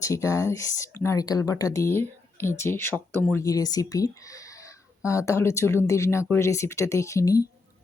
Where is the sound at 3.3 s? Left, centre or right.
Centre.